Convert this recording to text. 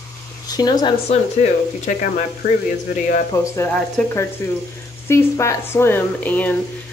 She knows how to swim too. If you check out my previous video I posted, I took her to Sea Spot Swim and